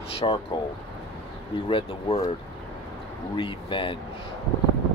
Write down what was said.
Charcoal, we read the word, revenge.